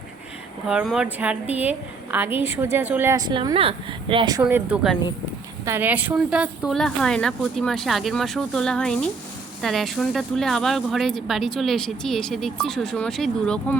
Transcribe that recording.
ঘরমর ঝাড় দিয়ে আগেই সোজা চলে আসলাম না রেশনের দোকানে। তা রেশনটা তোলা হয় না প্রতি মাসে, আগের মাসেও তোলা হয়নি। তা রেশনটা তুলে আবার ঘরে বাড়ি চলে এসেছি। এসে দেখছি শ্বশুরমশাই দুরকম।